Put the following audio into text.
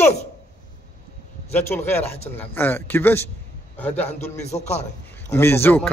جاتو الغيرة حتى نلعب. كيفاش؟ هذا عنده ال museau carré. Museau.